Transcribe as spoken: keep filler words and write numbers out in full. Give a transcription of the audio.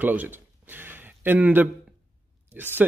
Close it. In the